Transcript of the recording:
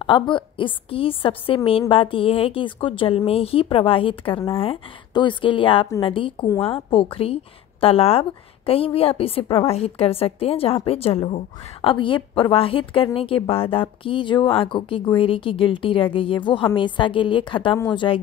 अब इसकी सबसे मेन बात यह है कि इसको जल में ही प्रवाहित करना है, तो इसके लिए आप नदी, कुआं, पोखरी, तालाब, कहीं भी आप इसे प्रवाहित कर सकते हैं जहाँ पे जल हो। अब ये प्रवाहित करने के बाद आपकी जो आंखों की गुहेरी की गिल्टी रह गई है वो हमेशा के लिए ख़त्म हो जाएगी।